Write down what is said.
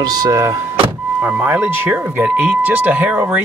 Notice our mileage here. We've got just a hair over